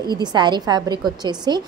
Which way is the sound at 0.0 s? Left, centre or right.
Centre.